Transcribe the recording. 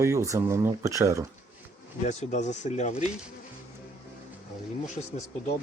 У земляну печеру. Я сюди заселяв рій, але йому щось не сподобалося.